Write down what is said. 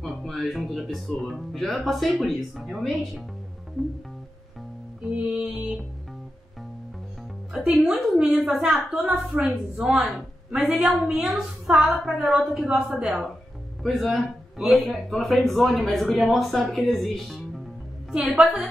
Junto da pessoa. Já passei por isso, realmente. E tem muitos meninos que falam assim: "Ah, tô na friend zone", mas ele ao menos fala pra garota que gosta dela. Pois é, tô na friend zone, mas o guria mal sabe que ele existe. Sim, ele pode fazer.